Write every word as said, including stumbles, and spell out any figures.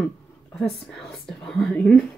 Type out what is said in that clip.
Oh, that smells divine.